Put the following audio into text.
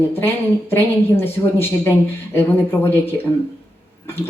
Тренінгів. На сьогоднішній день вони проводять.